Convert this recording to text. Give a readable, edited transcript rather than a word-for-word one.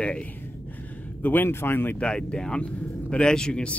The wind finally died down, but as you can see,